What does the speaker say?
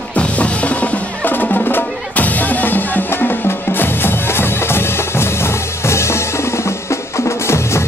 (no speech)